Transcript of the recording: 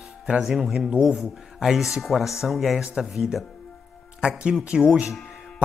Trazendo um renovo a esse coração e a esta vida. Aquilo que hoje